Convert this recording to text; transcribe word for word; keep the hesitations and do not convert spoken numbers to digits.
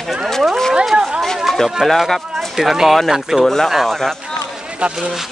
จบไปแล้วครับที่สกอร์หนึ่งศูนย์แล้วออกครับ ตัดไปเลย